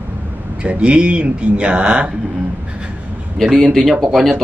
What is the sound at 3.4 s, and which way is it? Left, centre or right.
Speech, centre.